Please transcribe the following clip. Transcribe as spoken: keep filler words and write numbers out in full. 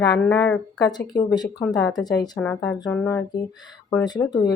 রান্নার কাছে কেউ বেশিক্ষণ দাঁড়াতে চাইছে না, তার জন্য আর কি বলেছিল তুই।